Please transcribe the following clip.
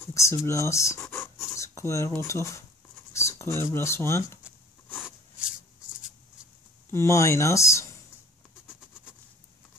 X plus square root of x square plus 1 minus.